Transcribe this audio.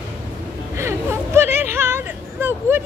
But it had the Woody.